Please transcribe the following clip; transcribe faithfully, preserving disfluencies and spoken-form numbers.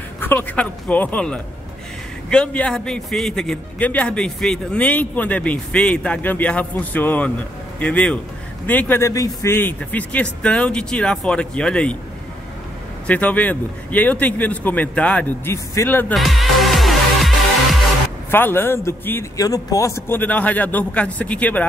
Colocaram cola. Gambiarra bem feita, gambiarra bem feita, nem quando é bem feita a gambiarra funciona, entendeu? Nem quando é bem feita. Fiz questão de tirar fora aqui, olha aí. Vocês estão vendo? E aí eu tenho que ver nos comentários de fila da... falando que eu não posso condenar o radiador por causa disso aqui quebrar.